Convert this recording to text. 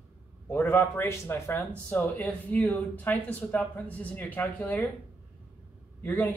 Order of operations, my friends. So if you type this without parentheses in your calculator, you're going to